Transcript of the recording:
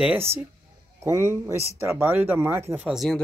Desce com esse trabalho da máquina fazendo.